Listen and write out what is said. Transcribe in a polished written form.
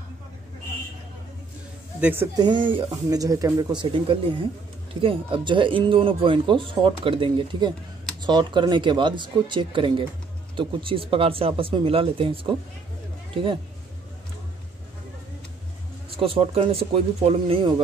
देख सकते हैं हमने जो है कैमरे को सेटिंग कर लिए हैं, ठीक है। अब जो है इन दोनों पॉइंट को शॉर्ट कर देंगे, ठीक है। शॉर्ट करने के बाद इसको चेक करेंगे तो कुछ इस प्रकार से आपस में मिला लेते हैं इसको, ठीक है। इसको शॉर्ट करने से कोई भी प्रॉब्लम नहीं होगा।